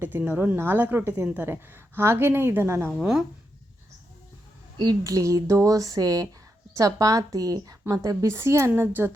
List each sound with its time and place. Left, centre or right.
0.0 s a woman's voice: right
3.0 s speech: centre
5.0 s a woman's voice: right
8.7 s a woman's voice: right